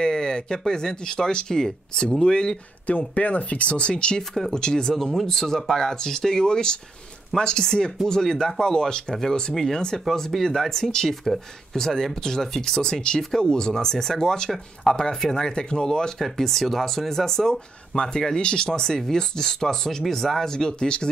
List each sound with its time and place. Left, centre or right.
0.0 s speech: left
2.9 s speech: left
4.2 s speech: centre
4.5 s speech: left
4.8 s speech: centre
16.3 s speech: centre; by 21.1 s left